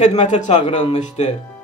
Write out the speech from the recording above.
Xidmətə çağırılmışdır.